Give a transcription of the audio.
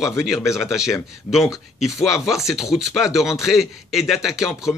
À venir, Bezrat Hashem. Donc, il faut avoir cette chutzpah de rentrer et d'attaquer en premier.